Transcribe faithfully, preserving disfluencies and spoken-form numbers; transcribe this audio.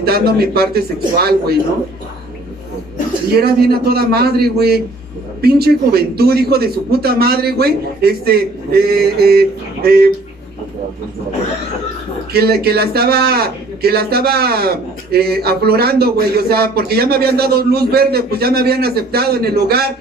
Dando mi parte sexual, güey, ¿no? Y era bien a toda madre, güey. Pinche juventud, hijo de su puta madre, güey. Este, eh, eh, eh, que, le, que la estaba, que la estaba eh, aflorando, güey. O sea, porque ya me habían dado luz verde, pues ya me habían aceptado en el hogar.